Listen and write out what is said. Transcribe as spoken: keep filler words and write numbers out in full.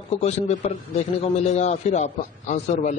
आपको question paper देखने को मिलेगा, फिर आप आंसर वाले।